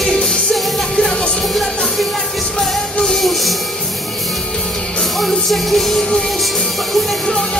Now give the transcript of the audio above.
Σε ένα κράτος που κρατά φυλακισμένους, όλους εκείνους που έχουνε χρόνια.